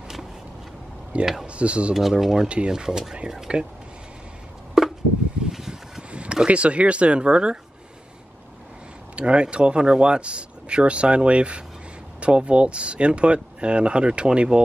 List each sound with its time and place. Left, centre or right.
1.4 s speech: right
2.0 s speech: centre
2.4 s speech: right
2.7 s speech: centre
4.8 s chop: centre
5.5 s a sound: centre
6.1 s speech: right
9.1 s speech: right